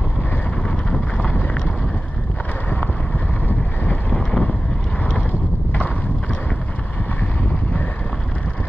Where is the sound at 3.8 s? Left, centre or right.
Left.